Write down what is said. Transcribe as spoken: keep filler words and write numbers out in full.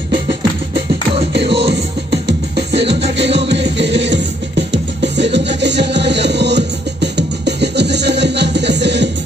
Porque vos se nota que no me querés, se nota que ya no hay amor, y entonces ya no hay más que hacer.